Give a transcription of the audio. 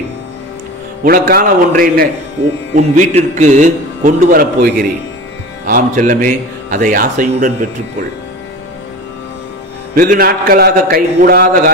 உனக்கான ஒன்றை உன் வீட்டிற்கு கொண்டு வரப்போகிறேன். ஆம் செல்லமே, அதை ஆசையுடன் பெற்றுக்கொள். வெகு நாட்களாக கைகூடாத